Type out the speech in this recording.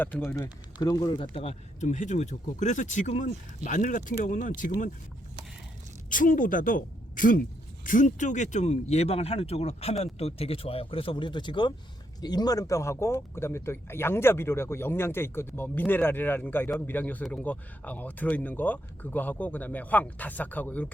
같은 거 이런 그런 거를 갖다가 좀 해주면 좋고. 그래서 지금은 마늘 같은 경우는 지금은 충보다도 균 쪽에 좀 예방을 하는 쪽으로 하면 또 되게 좋아요. 그래서 우리도 지금 잎마름병하고 그다음에 또 양자비료라고 영양제 있거든. 뭐 미네랄이라든가 이런 미량요소 이런 거 들어있는 거 그거 하고 그다음에 황 다싹하고 이렇게.